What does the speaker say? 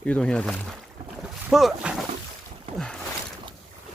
이동해야 됩니다.